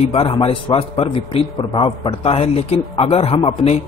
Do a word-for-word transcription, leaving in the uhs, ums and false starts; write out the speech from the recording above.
बार हमारे स्वास्थ्य पर विपरीत प्रभाव पड़ता है, लेकिन अगर हम अपने।